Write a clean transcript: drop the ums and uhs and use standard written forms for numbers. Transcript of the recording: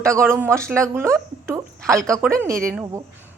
গোটা গরম মশলাগুলো একটু হালকা করে নেড়ে নেবো।